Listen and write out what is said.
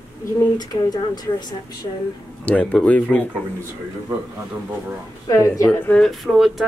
You need to go down to reception. Yeah, but we probably needs to hoover, but I don't bother up. Yeah, the floor does.